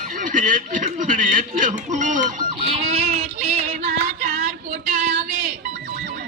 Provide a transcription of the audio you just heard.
એટલે પણ એટલે હું? એટલે એમાં ચાર ફોટા આવે.